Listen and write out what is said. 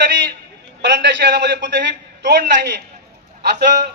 तरी परांडा शहरामध्ये कुठेही तोड नाही असं.